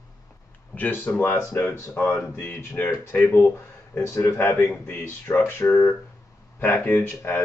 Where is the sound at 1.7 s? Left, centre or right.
Left.